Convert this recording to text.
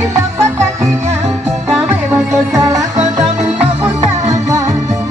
Tapak kakinya, kami masuk salah kau tak buka pun tak apa.